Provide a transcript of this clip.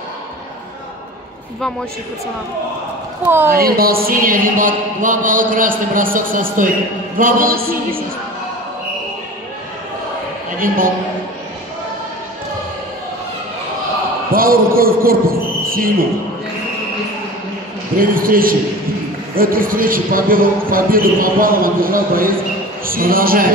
Два мощных пацана. Один балл синий, один балл, два балла красный, бросок со стойки. Два балла синий. Один балл. Балл рукой в корпус синему. Время встречи. В этой встрече победу по баллам одержал боец. Продолжаем.